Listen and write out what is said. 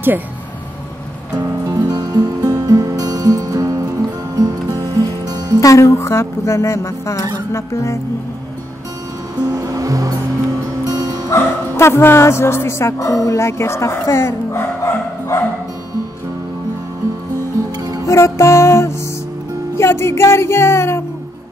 Και τα ρούχα που δεν έμαθα να πλένω τα βάζω στη σακούλα και στα φέρνω. Ρωτάς για την καριέρα μου.